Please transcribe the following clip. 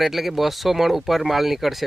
એટલે કે 200 મણ ઉપર માલ નીકળશે.